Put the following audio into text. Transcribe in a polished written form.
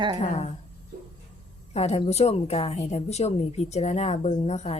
ค่ะ ค่ะ ท่านผู้ชมก็ให้ท่านผู้ชมนี่พิจารณาเบิ่งเนาะค่ะ